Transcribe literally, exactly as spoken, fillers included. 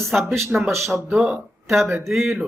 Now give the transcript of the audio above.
ছাব্বিশ নম্বর শব্দ তাবদিলুন।